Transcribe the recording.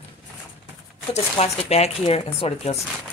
Put this plastic bag here and sort of just